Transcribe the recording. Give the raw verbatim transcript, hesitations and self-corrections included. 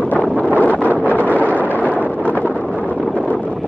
(no speech)